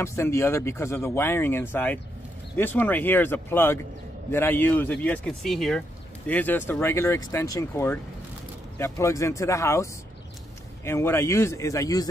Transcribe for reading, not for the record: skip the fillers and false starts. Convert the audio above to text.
Amps than the other because of the wiring inside. This one right here is a plug that I use. If you guys can see here, this is just a regular extension cord that plugs into the house. And what I use is I use